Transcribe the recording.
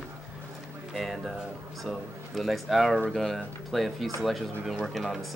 And so for the next hour, we're gonna play a few selections we've been working on this